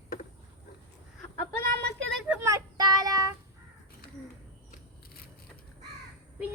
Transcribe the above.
അപ്പൊ നമുക്കിതൊക്കെ നട്ടാലാ.